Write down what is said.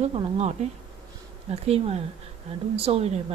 Nước nó ngọt đấy. Và khi mà đun sôi này.